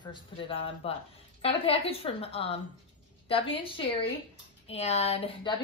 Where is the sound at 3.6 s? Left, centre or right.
Centre.